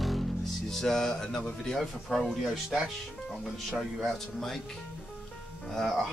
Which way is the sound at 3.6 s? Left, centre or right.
Centre.